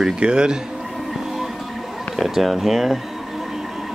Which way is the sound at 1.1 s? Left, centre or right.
Centre.